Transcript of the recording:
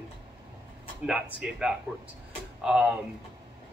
Not skate backwards.